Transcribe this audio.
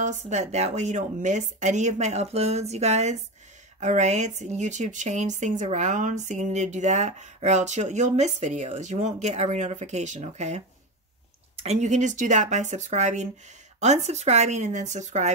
So that way you don't miss any of my uploads, you guys. All right. YouTube changed things around, so you need to do that or else you'll miss videos. You won't get every notification, okay? And you can just do that by subscribing, unsubscribing, and then subscribing.